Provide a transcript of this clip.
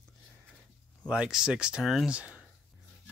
Like 6 turns.